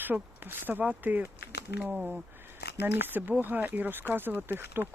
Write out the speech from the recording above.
Щоб ставати, ну, на місце Бога і розказувати, хто.